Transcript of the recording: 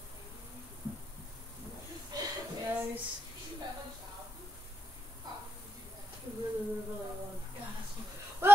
Guys. You have a job. Probably do that. I really, really, really want. Well.